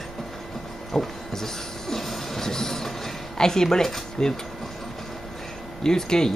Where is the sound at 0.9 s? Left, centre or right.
Centre.